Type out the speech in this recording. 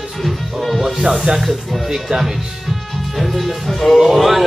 Oh, watch out, Jacka's big damage. Oh.